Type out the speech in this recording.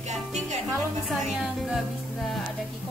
Ganti nggak? Kalau misalnya nggak ada Kiko.